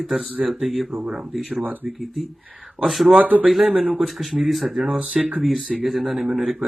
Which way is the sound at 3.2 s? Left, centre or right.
Right.